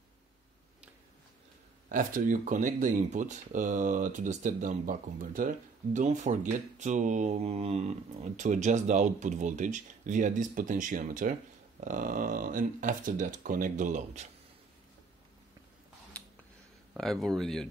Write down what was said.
After you connect the input to the step-down buck converter, don't forget to adjust the output voltage via this potentiometer, and after that connect the load. I've already